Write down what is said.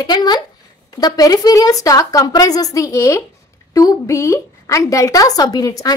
Second one, the peripheral stalk comprises the A, 2B and delta subunits.